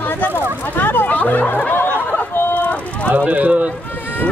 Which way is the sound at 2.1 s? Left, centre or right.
Left.